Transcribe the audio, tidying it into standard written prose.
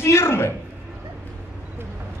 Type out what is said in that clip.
Фірми.